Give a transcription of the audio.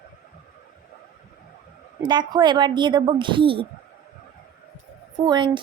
দেখো এবার দিয়ে দেবো ঘি।